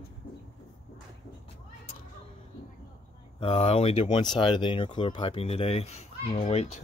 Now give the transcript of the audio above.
I only did one side of the intercooler piping today. I'm gonna wait.